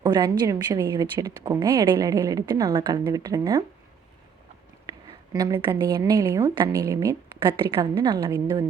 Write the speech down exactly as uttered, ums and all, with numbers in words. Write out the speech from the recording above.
ஒரு அஞ்சு நிமிஷம் வேக வச்சு எடுத்துக்கோங்க. இடையில இடையில எடுத்து நல்லா கலந்து விட்டுருங்க. நம்மளுக்கு அந்த எண்ணெயிலையும் தண்ணியிலையுமே கத்திரிக்காய் வந்து நல்லா வெந்து வந்து.